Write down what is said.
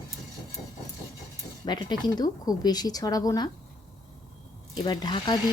ব্যাটারটা কিন্তু খুব বেশি ছড়াবো না। এবার ঢাকা দিয়ে।